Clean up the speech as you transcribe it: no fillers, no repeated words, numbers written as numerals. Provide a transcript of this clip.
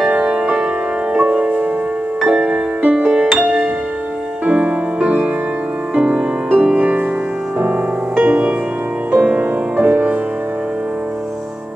(no speech)